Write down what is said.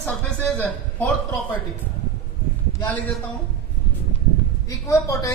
Surfaces है, fourth property यहां लिख देता हूं, इक्विपोटेंशियल।